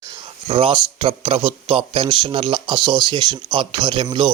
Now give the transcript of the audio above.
రాష్ట్ర ప్రభుత్వ పెన్షనర్ల అసోసియేషన్ ఆధ్వర్యంలో.